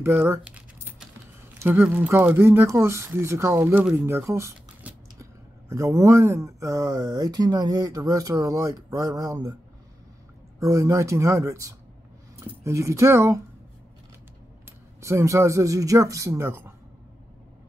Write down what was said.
Better. Some people call it V nickels. These are called Liberty nickels. I got one in 1898. The rest are like right around the early 1900s. As you can tell, same size as your Jefferson nickel.